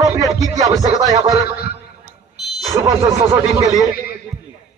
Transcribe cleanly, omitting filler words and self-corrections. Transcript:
Period की आवश्यकता यहाँ पर सुपर सोसो टीम के लिए।